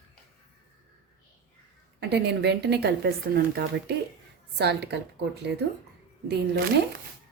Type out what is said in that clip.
అంటే నేను వెంటనే కలిపేస్తున్నాను కాబట్టి సాల్ట్ కలుపుకోవట్లేదు. దీనిలోనే.